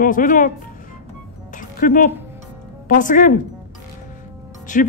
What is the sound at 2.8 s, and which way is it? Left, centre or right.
Speech, left.